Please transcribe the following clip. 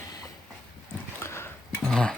Ага.